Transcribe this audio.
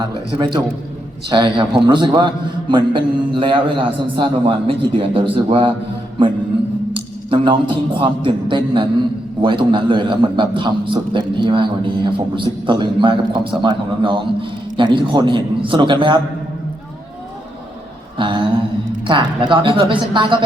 ากเลยใช่ไหมจุง ใช่ครับ ผมรู้สึกว่าเหมือนเป็นระยะเวลาสั้นๆประมาณไม่กี่เดือน แต่รู้สึกว่าเหมือนน้องๆทิ้งความตื่นเต้นนั้นไว้ตรงนั้นเลยแล้วเหมือนแบบทำสุดเต็มที่มากวันนี้ครับผมรู้สึกตะลึงมากกับความสามารถของน้องๆ อย่างที่ทุกคนเห็นสนุกกันไหมครับ ค่ะ แล้วก็พี่เพิร์ธเป็นเซนต้าก็